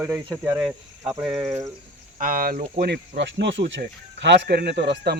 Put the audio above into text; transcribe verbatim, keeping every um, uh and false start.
રહી છે ત્યારે આપણે આ લોકોની પ્રશ્નો શું છે, ખાસ કરીને તો રસ્તા.